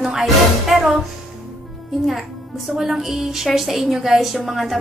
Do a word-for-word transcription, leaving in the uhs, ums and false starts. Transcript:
Ng item. Pero, yun nga, gusto ko lang i-share sa inyo guys yung mga